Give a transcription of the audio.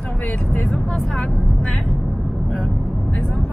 Não vê eles desde o ano passado, né? É. Desde o ano